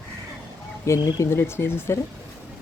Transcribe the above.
ఎన్ని పిందులు వచ్చినాయి చూసారా?